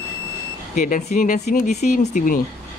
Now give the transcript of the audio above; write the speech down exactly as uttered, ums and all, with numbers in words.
Okey, dan sini dan sini D C mesti bunyi.